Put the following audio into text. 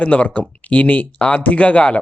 വർക്കും ഇനി അധികകാലം.